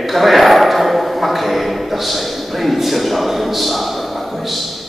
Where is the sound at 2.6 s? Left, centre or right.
Centre.